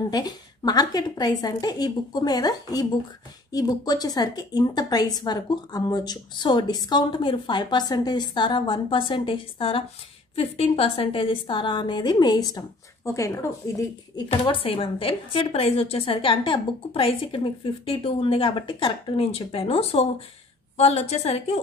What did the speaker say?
అంటే market price అంటే ఈ బుక్ మీద ఈ బుక్ వచ్చేసరికి ఇంత ప్రైస్ వరకు అమ్మొచ్చు. సో డిస్కౌంట్ మీరు 5% ఇస్తారా, 1% ఇస్తారా, 15% ఇస్తారా అనేది మీ ఇష్టం. ఓకేనా? ఇది ఇక్కడ కూడా సేమ్ అంతే. మార్కెట్ ప్రైస్ వచ్చేసరికి అంటే ఆ బుక్ ప్రైస్ ఇక్కడ మీకు 52 ఉంది కాబట్టి కరెక్ట్గా నేను చెప్పాను. సో వాళ్ళు వచ్చేసరికి